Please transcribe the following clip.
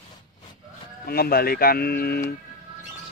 Mengembalikan.